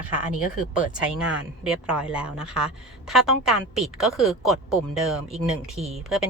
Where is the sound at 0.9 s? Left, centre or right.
Centre.